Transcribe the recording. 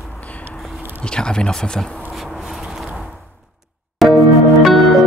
You can't have enough of them.